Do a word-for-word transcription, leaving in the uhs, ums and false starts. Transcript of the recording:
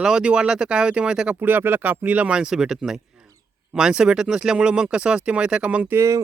कालावधी वाढला तर काय होते माहिती आहे का, पुढे आपल्याला कापणीला माणसं भेटत नाही. माणसं भेटत नसल्यामुळं मग कसं असते माहीत आहे का, मग ते.